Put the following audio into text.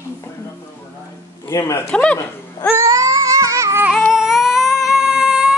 Here, Matthew. Come on.